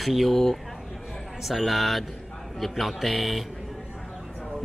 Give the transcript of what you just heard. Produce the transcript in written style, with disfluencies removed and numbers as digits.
Griot, salade, les plantains.